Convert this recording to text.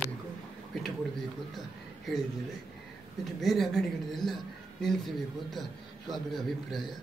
ಬಿಟ್ಟು ಕೊಡಬೇಕು ಅಂತ ಹೇಳಿದ್ದೇವೆ. ಮತ್ತು ಬೇರೆ ಅಂಗಡಿಗಳನ್ನೆಲ್ಲ ನಿಲ್ಲಿಸಬೇಕು ಅಂತ ಸ್ವಾಮಿಗಳ ಅಭಿಪ್ರಾಯ.